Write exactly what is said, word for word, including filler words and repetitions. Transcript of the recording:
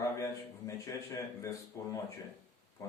W meczecie we wspólnocie.